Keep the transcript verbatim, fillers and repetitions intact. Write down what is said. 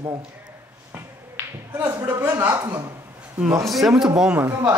Bom. Renato, você perdeu pro Renato, mano. Nossa, você é muito bom, mano.